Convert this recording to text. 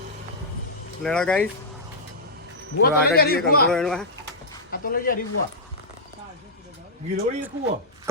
લેડા guys, થોડા આગળ જઈએ કંકોડો વેણવા. આ તો લઈ જા રીબુઆ. ગિલોડી કુવો.